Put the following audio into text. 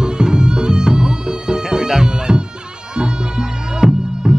डांग।